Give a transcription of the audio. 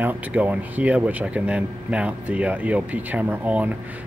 Mount to go on here, which I can then mount the ELP camera on.